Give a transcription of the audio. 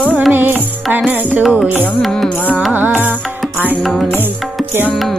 అనసూయమ్మ అనునిత్యం.